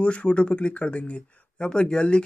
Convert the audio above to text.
उस फोटो पर क्लिक कर देंगे। यहाँ पर गैलरी।